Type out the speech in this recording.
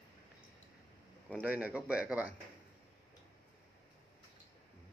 Còn đây là góc bệ các bạn.